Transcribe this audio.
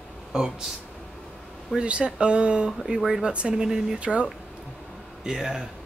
Oats. Where's your oh, are you worried about cinnamon in your throat? Yeah.